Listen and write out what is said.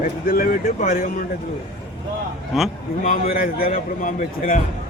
పెద్ద పెట్టి భారీగా ఉంటుంది. ఆ? మామూలు రైతు అప్పుడు మామ ఇచ్చారా?